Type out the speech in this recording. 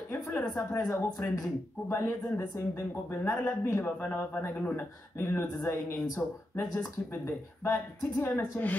If le re surprise go friendly, kopa le etseng the same thing ko pele. Nna re lapile Bafana Bafana ke lona le dilo tse tsa eng eng. So let's just keep it there. But TTM has changed.